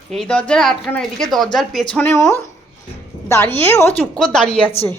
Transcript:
এই দরজার আটকানো, এদিকে দরজার পেছনে ও দাঁড়িয়ে, ও চুপ করে দাঁড়িয়ে আছে।